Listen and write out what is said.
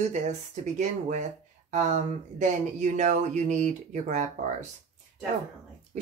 Do this to begin with, then you know you need your grab bars. Definitely. Oh, we